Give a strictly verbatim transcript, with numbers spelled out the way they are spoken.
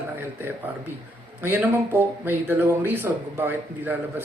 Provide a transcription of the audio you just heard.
ng L T F R B. Ngayon naman po, may dalawang reason kung bakit hindi lalabas.